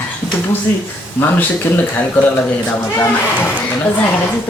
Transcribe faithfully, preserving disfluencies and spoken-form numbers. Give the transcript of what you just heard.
তো বুঝি মানুষের কেমনে খেয়াল করা লাগে এটা আমার জানা আছে, না? জায়গাটা।